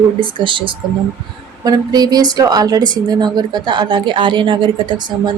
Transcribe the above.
Discuss చేసుకుందాం. మనం ప్రీవియస్లో already Sindhu నాగరికత అలాగే ఆర్య నాగరికతకు సంబంధించి.